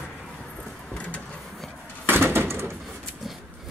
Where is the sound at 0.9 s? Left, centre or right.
Left.